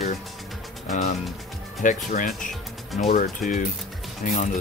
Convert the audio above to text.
Your hex wrench in order to hang on to